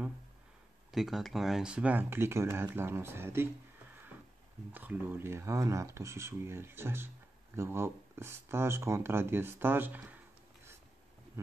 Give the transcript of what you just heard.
ديكاتلون عين سبع. نكليكيو على هاد l'annonce هادي، ندخلو ليها، نهبطو شي شوية لتحت. هادو بغاو stage، contrat ديال stage.